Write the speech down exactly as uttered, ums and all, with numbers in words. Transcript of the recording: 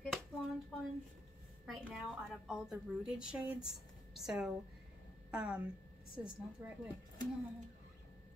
Blonde one right now out of all the rooted shades. So, um, this is not the right way.